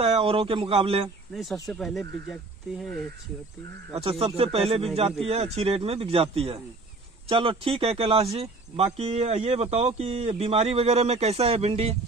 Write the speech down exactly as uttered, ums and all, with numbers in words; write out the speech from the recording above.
है औरों के मुकाबले? नहीं, सबसे पहले बिक जाती है, अच्छी होती है। अच्छा, सबसे पहले बिक जाती है, अच्छी रेट में बिक जाती है। चलो ठीक है कैलाश जी, बाकी ये बताओ कि बीमारी वगैरह में कैसा है भिंडी?